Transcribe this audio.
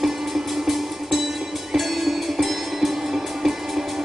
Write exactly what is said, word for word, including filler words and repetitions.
(no speech)